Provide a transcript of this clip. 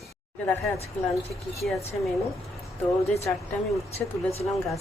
দেখায় আজকে লাঞ্চে কী কী আছে মেনু। তো যে চারটে আমি উচ্ছে তুলেছিলাম গাছ।